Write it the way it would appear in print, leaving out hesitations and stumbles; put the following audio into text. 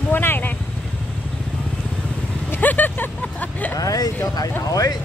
Mua này này. Đấy, cho thầy thổi.